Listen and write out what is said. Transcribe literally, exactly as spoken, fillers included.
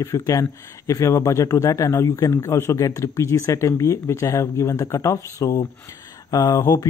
If you can, if you have a budget to that, and you can also get the P G SET M B A, which I have given the cutoff. So uh, hope